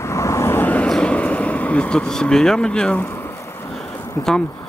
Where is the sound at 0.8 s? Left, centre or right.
Centre.